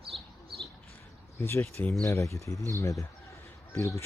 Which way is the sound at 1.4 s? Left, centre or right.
Left.